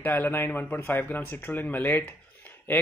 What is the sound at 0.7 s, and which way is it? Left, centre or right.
A man's voice, left.